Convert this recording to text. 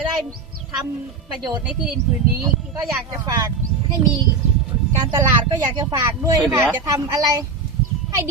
ได้ทำประโยชน์ในที่ดินผืนนี้ ก็อยากจะฝากให้มี การตลาดก็อยากจะฝากด้วยค่ะจะทำอะไร ให้